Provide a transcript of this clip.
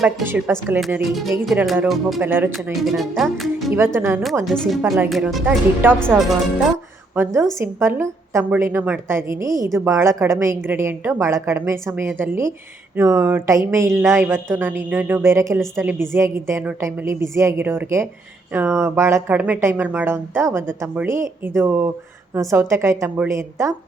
Back to Shilpa's Culinary. ಹೇಗಿದ್ದೀರಲ್ಲರೂ? Hope ಎಲ್ಲರೂ ಚೆನ್ನಾಗಿದ್ದೀರ ಅಂತ. ಇವತ್ತು ನಾನು ಒಂದು ಸಿಂಪಲ್ ಆಗಿರುವಂಥ, ಡಿಟಾಕ್ಸ್ ಆಗುವಂಥ ಒಂದು ಸಿಂಪಲ್ ತಂಬುಳಿನ ಮಾಡ್ತಾಯಿದ್ದೀನಿ. ಇದು ಭಾಳ ಕಡಿಮೆ ಇಂಗ್ರೀಡಿಯೆಂಟು, ಭಾಳ ಕಡಿಮೆ ಸಮಯದಲ್ಲಿ, ಟೈಮೇ ಇಲ್ಲ ಇವತ್ತು ನಾನು ಇನ್ನೂ ಬೇರೆ ಕೆಲಸದಲ್ಲಿ ಬ್ಯುಸಿಯಾಗಿದ್ದೆ ಅನ್ನೋ ಟೈಮಲ್ಲಿ ಬ್ಯುಸಿಯಾಗಿರೋರಿಗೆ ಭಾಳ ಕಡಿಮೆ ಟೈಮಲ್ಲಿ ಮಾಡೋವಂಥ ಒಂದು ತಂಬುಳಿ ಇದು, ಸೌತೆಕಾಯಿ ತಂಬುಳಿ ಅಂತ.